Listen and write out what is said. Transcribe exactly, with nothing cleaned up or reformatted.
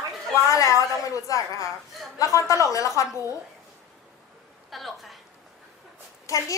ว่าแล้วต้องไม่รู้จักนะคะ ละครตลกหรือละครบู๊ ตลกค่ะ แคนดี้